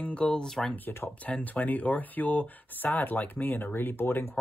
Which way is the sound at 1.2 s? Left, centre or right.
Left.